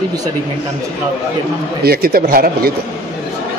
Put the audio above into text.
Bisa dimainkan Vietnam? Ya, kita berharap begitu.